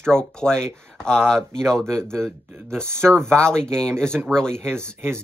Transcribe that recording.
Stroke play. You know, the serve volley game isn't really his